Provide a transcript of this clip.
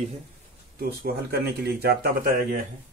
है तो उसको हल करने के लिए एक जाब्ता बताया गया है।